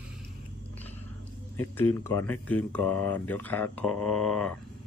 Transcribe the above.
ให้กลืนก่อนให้กลืนก่อน เดี๋ยวคาคอ